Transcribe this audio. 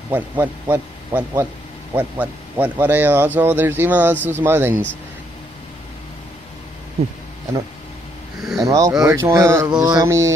What I also, there's even also some other things. And well, which one? Just tell me.